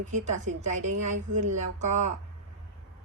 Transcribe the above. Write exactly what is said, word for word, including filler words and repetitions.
คิดตัดสินใจได้ง่ายขึ้นแล้วก็